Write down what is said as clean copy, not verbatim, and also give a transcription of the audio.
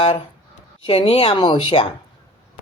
Shani Amavasya.